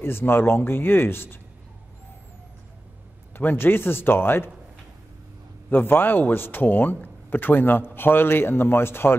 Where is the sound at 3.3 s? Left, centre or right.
Left.